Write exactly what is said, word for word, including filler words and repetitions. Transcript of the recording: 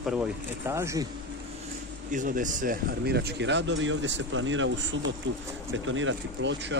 Prvoj etaži. Izvode se armirački radovi i ovdje se planira u subotu betonirati ploča.